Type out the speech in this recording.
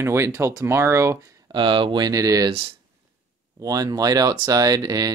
To wait until tomorrow when it is one light outside and